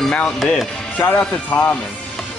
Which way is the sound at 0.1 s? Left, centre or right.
Centre.